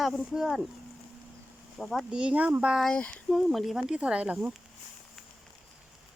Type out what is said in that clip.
เพื่อนๆ สวัสดียามบ่าย มื้อนี้วันที่เท่าไหร่ล่ะ